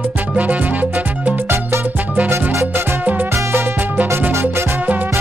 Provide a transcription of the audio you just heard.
(no speech)